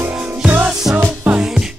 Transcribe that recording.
You're so fine.